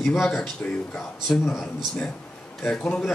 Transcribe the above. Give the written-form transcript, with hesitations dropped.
岩牡蠣というか、そういうものがあるんですね。このぐらい。